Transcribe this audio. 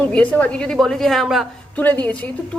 BSF আজকে যদি বলে যে হ্যাঁ আমরা তুলে দিয়েছি, তো।